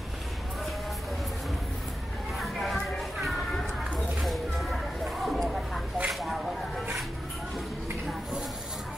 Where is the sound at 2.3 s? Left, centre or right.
Centre.